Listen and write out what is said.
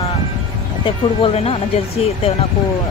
ᱮᱱᱛᱮ ᱯᱷᱩᱴᱵᱚᱞ ᱨᱮᱱᱟᱜ ᱚᱱᱟ ᱡᱟᱹᱨᱥᱤ ᱮᱱᱛᱮ ᱚᱱᱟ ᱠᱚ᱾